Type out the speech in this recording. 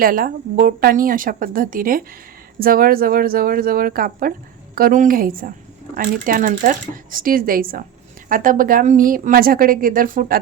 आपल्याला बोटानी अशा पद्धतीने जवळ जवळ जवळ जवळ कापड करून घ्यायचा आणि त्यानंतर स्टिच द्यायचा. आता बघा, मी माझ्याकडे गेदर फूट.